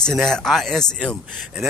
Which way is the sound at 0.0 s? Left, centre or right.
Centre.